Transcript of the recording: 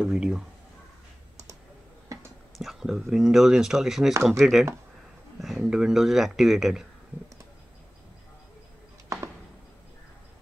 Video. Yeah, the Windows installation is completed and Windows is activated.